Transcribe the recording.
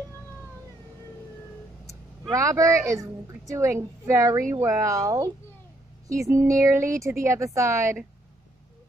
Robert is doing very well. He's nearly to the other side.